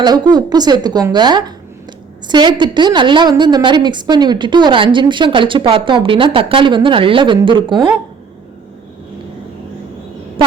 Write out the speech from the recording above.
அளவுக்கு உப்பு சேர்த்துக்கோங்க. சேர்த்துட்டு நல்லா வந்து இந்த மாதிரி மிக்ஸ் பண்ணி விட்டுட்டு ஒரு 5 நிமிஷம் கழித்து பார்த்தோம் அப்படின்னா தக்காளி வந்து நல்லா வெந்திருக்கும்.